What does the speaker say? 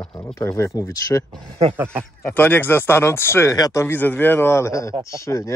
Aha, no to jak wujek mówi trzy, to niech zostaną trzy. Ja tam widzę dwie, no ale trzy, nie?